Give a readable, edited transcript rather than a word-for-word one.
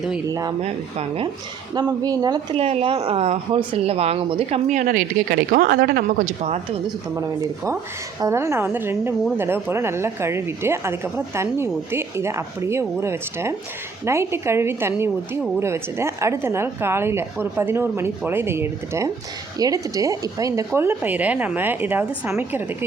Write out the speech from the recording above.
எதுவும் இல்லாமல் விற்பாங்க. நம்ம நிலத்துலலாம் ஹோல்சேலில் வாங்கும்போது கம்மியான ரேட்டுக்கே கிடைக்கும். அதோட நம்ம கொஞ்சம் பார்த்து வந்து சுத்தம் பண்ண வேண்டியிருக்கும். அதனால் நான் வந்து 2-3 தடவை போல் நல்லா கழுவிட்டு அதுக்கப்புறம் தண்ணி ஊற்றி இதை அப்படியே ஊற வச்சுட்டேன். நைட்டு கழுவி தண்ணி ஊற்றி ஊற வச்சதை அடுத்த நாள் காலையில் ஒரு 11 மணி போல் இதை எடுத்துட்டேன். எடுத்துகிட்டு இப்போ இந்த கொள்ளு பயிரை நம்ம ஏதாவது சமைக்கிறதுக்கு.